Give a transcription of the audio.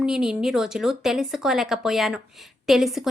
నేను ఇన్ని రోజులు తెలుసుకోలేకపోయాను. తెలుసుకుని.